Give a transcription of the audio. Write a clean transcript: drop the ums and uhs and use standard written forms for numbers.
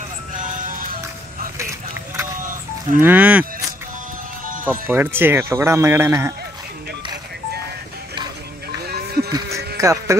పప్పు చీకట్లు కూడా అందగాడేనా. కరెక్ట్గా.